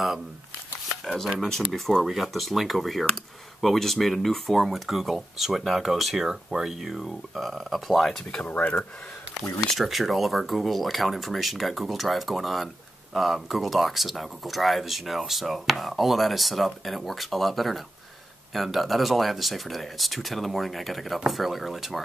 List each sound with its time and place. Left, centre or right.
1.0 s speech: centre
8.5 s speech: left
9.7 s speech: centre